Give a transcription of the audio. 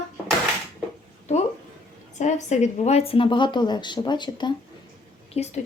То це все відбувається набагато легше, бачите? Кісточка.